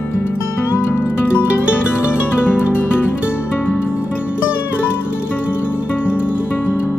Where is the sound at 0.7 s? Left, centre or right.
Left.